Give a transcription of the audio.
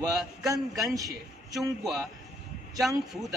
我更感谢中国政府的。